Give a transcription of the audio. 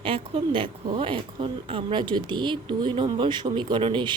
এখন দেখো, এখন আমরা যদি 2 নম্বর সমীকরণের